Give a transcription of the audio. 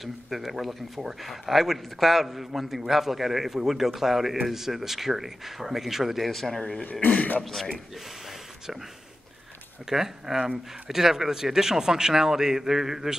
That we're looking for. The cloud, one thing we have to look at if we would go cloud is the security, Correct. Making sure the data center is up to speed. So, okay. I did have, let's see, additional functionality. There's